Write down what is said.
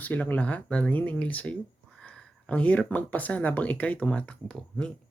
Silang lahat na naniningil sa'yo. Ang hirap magpasan habang ika'y tumatakbo. Ngi.